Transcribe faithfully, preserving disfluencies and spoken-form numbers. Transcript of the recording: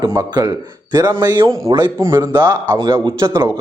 மக்கள். திறமையும் உழைப்பும் இருந்தால் அவங்க உச்சத்தில்.